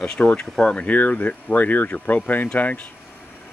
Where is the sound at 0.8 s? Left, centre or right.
Left.